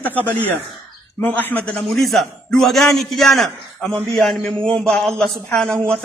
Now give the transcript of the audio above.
Takabalia. Imam Ahmad anamuuliza, dua gani kijana? Amwambia, nimemuomba Allah subhanahu wa